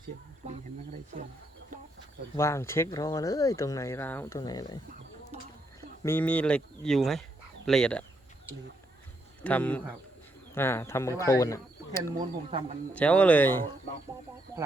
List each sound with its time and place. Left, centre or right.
2.3 s speech: centre
6.0 s speech: centre
9.4 s speech: centre
12.1 s speech: centre
12.9 s speech: centre
14.5 s speech: centre